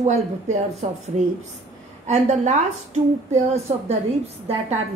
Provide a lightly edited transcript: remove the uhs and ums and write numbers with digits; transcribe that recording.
12 pairs of ribs, and the last two pairs of the ribs that are